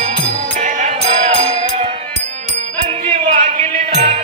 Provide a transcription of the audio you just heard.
నంది వాకిలి.